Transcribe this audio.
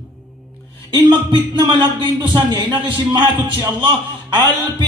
In magpitna malaggu' in dusa niya, in agi sin Mahasuchi Allah, ألف